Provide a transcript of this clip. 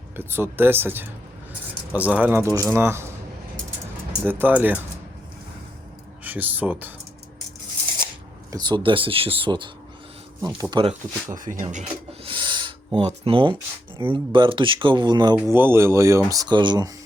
510, а загальна довжина деталі 600. 510 600. Ну, поперек тут така фігня вже. От, ну, берточка вона ввалила, я вам скажу.